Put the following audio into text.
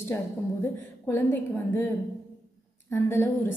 இருக்கும்போது குழந்தைக்கு வந்து அந்தளவு ஒரு.